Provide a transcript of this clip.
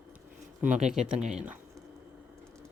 Kung makikita nyo yun. Oh.